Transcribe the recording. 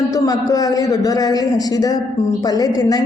ಅಂತೂ ಮಕ್ಕಳಾಗಲಿ ದೊಡ್ಡವರಾಗಲಿ ಹಸಿದ ಪಲ್ಯ ತಿನ್ನಂಗೆ.